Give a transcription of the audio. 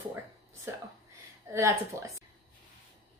Before, so that's a plus.